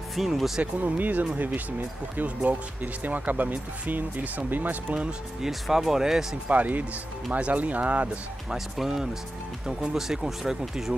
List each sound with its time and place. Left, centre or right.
0.1 s speech: centre
0.7 s speech: right
5.4 s speech: centre
6.5 s speech: right
8.5 s speech: centre